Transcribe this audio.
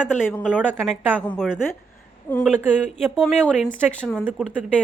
அதில் இவங்களோட கனெக்ட் ஆகும் பொழுது உங்களுக்கு எப்போவுமே ஒரு இன்ஸ்ட்ரக்ஷன் வந்து கொடுத்துக்கிட்டே.